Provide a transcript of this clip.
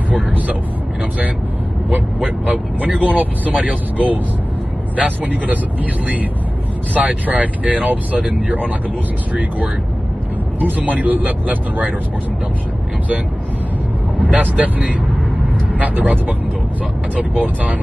For yourself. You know what I'm saying? When you're going off of somebody else's goals, that's when you could easily sidetrack and all of a sudden you're on like a losing streak or losing money left and right or some dumb shit. You know what I'm saying? That's definitely not the route to fucking go. So I tell people all the time,